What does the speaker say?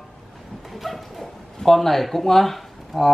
Con này cũng.